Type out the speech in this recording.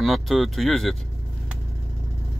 Not to use it.